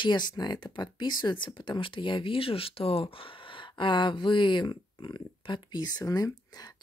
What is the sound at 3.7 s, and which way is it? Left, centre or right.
Speech, left.